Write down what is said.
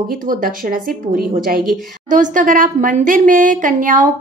होगी तो वो दक्षिणा से पूरी हो जाएगी। दोस्तों, अगर आप मंदिर में कन्याओं